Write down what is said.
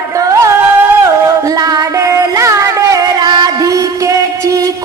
तो लाडे लाडे राधिकेची.